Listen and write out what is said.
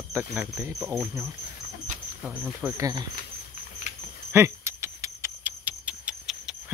ទឹកនៅទេប្អូនខ្ញុំឥឡូវខ្ញុំធ្វើការហេ។